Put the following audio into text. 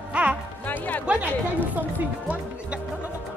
Ah, Na here I go dey. when I tell you something, you want no.